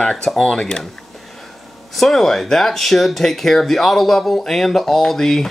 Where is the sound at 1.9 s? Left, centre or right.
Centre.